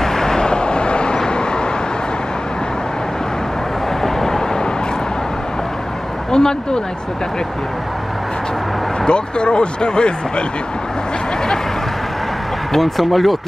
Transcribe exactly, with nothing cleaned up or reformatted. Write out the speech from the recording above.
Он Макдональдс фотографирует. Доктора уже вызвали. Вон самолет.